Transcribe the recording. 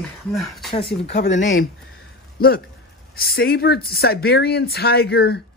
I'm gonna try to see if we can cover the name. Look, Siberian Tiger.